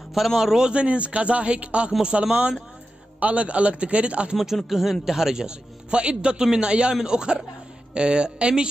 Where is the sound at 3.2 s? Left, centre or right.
Right.